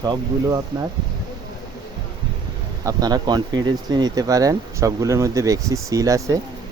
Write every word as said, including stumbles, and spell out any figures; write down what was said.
সবগুলো আপনার আপনারা কনফিডেন্সলি নিতে পারেন। সবগুলোর মধ্যে বেক্সি সিল আছে।